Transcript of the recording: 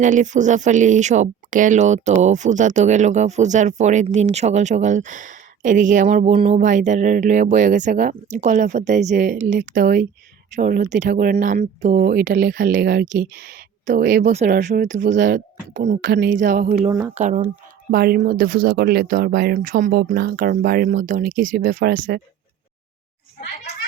Finally পূজা ফালি সব গেল, তো পূজা তো গেল গা। পূজার পরের দিন সকাল সকাল এদিকে আমার বোন ও ভাই তারা লইয়া বয়ে গেছে গা কলা পাতায় যে লিখতে হয় সরস্বতী ঠাকুরের নাম, তো এটা লেখার লেগা আর কি। তো এই বছর আর সরস্বতী পূজার কোনোখানেই যাওয়া হইল না, কারণ বাড়ির মধ্যে পূজা করলে তো আর বাইরে সম্ভব না, কারণ বাড়ির মধ্যে অনেক কিছু ব্যাপার আছে।